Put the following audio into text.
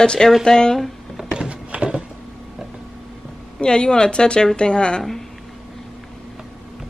Touch everything. Yeah, you want to touch everything, huh?